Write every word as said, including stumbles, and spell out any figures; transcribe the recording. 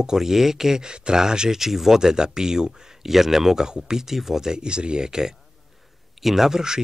Oko rijeke tražeći vode da piju, jer ne mogahu piti vode iz rijeke. I navrši.